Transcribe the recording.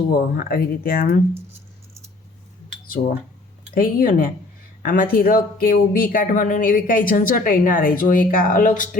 જુઓ, આવી રીતે આમ જુઓ, થઈ ગયું ને? આમાંથી રગ કે એવું બી કાઢવાનું એવી કાંઈ ઝંઝટય ના રહે. જો એક આ અલગ.